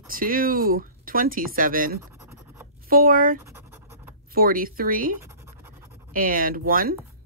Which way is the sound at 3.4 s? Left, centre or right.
Centre.